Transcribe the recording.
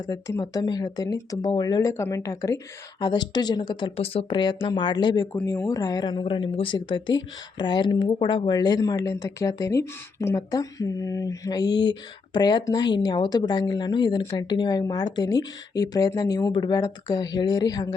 ಮತ್ತೊಮ್ಮೆ ಹೇಳ್ತೇನೆ, ತುಂಬ ಒಳ್ಳೊಳ್ಳೆ ಕಮೆಂಟ್ ಹಾಕ್ರಿ. ಆದಷ್ಟು ಜನಕ್ಕೆ ತಲುಪಿಸೋ ಪ್ರಯತ್ನ ಮಾಡಲೇಬೇಕು ನೀವು. ರಾಯರ ಅನುಗ್ರಹ ನಿಮಗೂ ಸಿಗ್ತೈತಿ. ರಾಯರು ನಿಮಗೂ ಕೂಡ ಒಳ್ಳೇದು ಮಾಡಲಿ ಅಂತ ಕೇಳ್ತೇನೆ. ಮತ್ತು ಈ ಪ್ರಯತ್ನ ಇನ್ಯಾವತ್ತೂ ಬಿಡಂಗಿಲ್ಲ ನಾನು, ಇದನ್ನು ಕಂಟಿನ್ಯೂ ಆಗಿ ಮಾಡ್ತೇನೆ. ಈ ಪ್ರಯತ್ನ ನೀವು ಬಿಡಬೇಡ ಹೇಳಿರಿ. ಹಂಗೆ.